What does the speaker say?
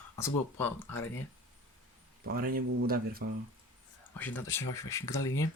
A co było po arenie? Po arenie był Daggerfall. Właśnie, właśnie gadali, nie?